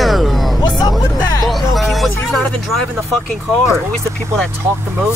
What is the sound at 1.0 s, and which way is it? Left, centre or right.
Music, left.